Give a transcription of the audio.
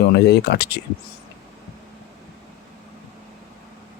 অনুযায়ী কাটছি।